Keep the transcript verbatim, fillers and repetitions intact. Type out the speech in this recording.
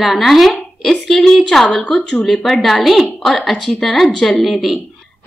लाना है। इसके लिए चावल को चूल्हे पर डालें और अच्छी तरह जलने दें।